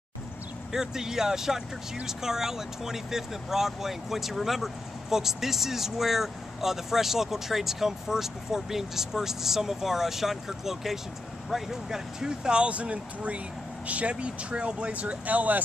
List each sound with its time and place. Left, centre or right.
0.7 s speech: centre; by 15.6 s right